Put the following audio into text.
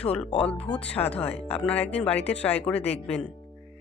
ঝোল অদ্ভুত স্বাদ হয়, আপনারা একদিন বাড়িতে ট্রাই করে দেখবেন।